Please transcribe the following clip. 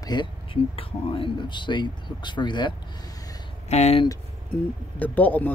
Here, you can kind of see the hooks through there, and the bottom